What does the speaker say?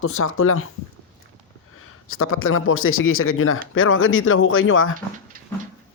Sakto lang. Sa tapat lang ng poste. Sige, sagad nyo na. Pero hanggang dito lang hukay nyo ah.